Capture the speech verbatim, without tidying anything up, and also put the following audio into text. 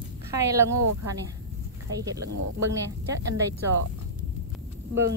ไข่ละโงกค่ะเนี่ยไข่เห็ดละโงกเบิ่งเนี่ยจักอันใดเจาะ เบิ่ง